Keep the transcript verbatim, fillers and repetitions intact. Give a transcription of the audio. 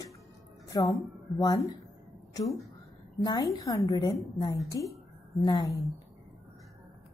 From one to nine hundred ninety-nine.